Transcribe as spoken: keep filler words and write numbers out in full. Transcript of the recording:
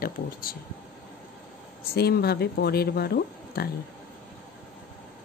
পড়ছে। সেমভাবে পরের বারও তাই।